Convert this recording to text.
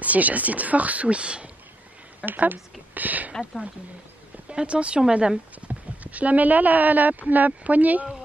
Si j'ai assez de force, oui. Hop. Attends, attention, madame. Je la mets là, la poignée.